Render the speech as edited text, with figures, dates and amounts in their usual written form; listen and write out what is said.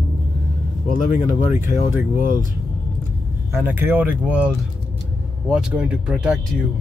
We're living in a very chaotic world. And a chaotic world, what's going to protect you?